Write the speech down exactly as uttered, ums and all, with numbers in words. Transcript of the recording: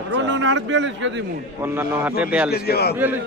অন্যান্য হাটে বিয়াল্লিশ কেজি মন। অন্যান্য হাটে বিয়াল্লিশ কেজি। বিয়াল্লিশ।